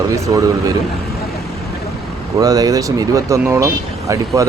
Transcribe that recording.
Service റോഡുകൾ വരും. കൂടാതെ ഏകദേശം 21ഓളം അടിപ്പാത.